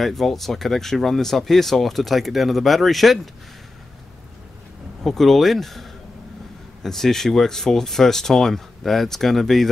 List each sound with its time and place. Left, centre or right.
0.0 s speech: centre
5.0 s speech: centre